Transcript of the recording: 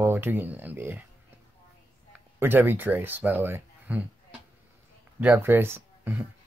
Two games in the NBA. Which I beat Trace, by the way. Good job, Trace.